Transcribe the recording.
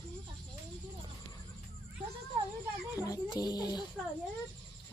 Nó chị.